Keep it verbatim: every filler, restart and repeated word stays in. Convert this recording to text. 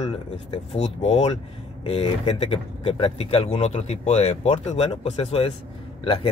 este, fútbol, eh, gente que, que practica algún otro tipo de deportes. Bueno, pues eso es la gente.